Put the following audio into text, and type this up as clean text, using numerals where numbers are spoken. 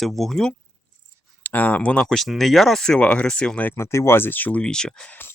Вогню. Вона хоч не яра сила агресивна, як на тейвазі чоловіча,